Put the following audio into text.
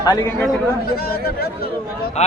ಹಾಲಿಗೆ ಹೆಂಗೆ ಹೇಳ್ತೀರಿ?